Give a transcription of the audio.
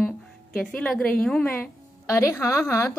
कैसी लग रही हूँ मैं? अरे हाँ हाँ।